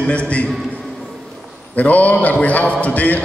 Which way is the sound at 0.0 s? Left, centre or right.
Centre.